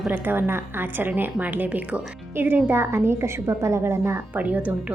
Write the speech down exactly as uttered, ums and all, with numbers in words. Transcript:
ವ್ರತವನ್ನು ಆಚರಣೆ ಮಾಡಲೇಬೇಕು. ಇದರಿಂದ ಅನೇಕ ಶುಭ ಫಲಗಳನ್ನು ಪಡೆಯೋದುಂಟು.